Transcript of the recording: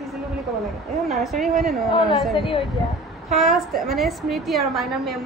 দিছিলোঁ বুলি ক'ব লাগে। এইখন নাৰ্চাৰী হয়নে নহয়? নাৰ্চাৰী হয় দিয়া। ফাৰ্ষ্ট মানে স্মৃতি আৰু মাইনাৰ।